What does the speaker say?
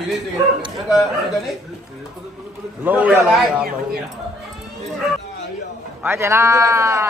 这个呢？捞呀捞呀捞！快点啦！